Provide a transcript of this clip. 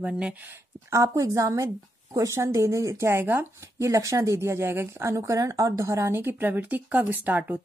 बनने। आपको एग्जाम में क्वेश्चन दे दिया जाएगा, ये लक्षण दे दिया जाएगा कि अनुकरण और दोहराने की प्रवृत्ति कब स्टार्ट होती।